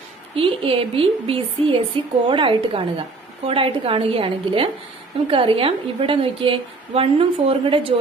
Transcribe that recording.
ഈ AB BC AC കോഡായിട്ട് കാണുക. കോഡായിട്ട് കാണുകയാണെങ്കിൽ നമുക്കറിയാം, ഇവിടെ നോക്കിയേ, വണ്ണും ഫോറും കൂടെ.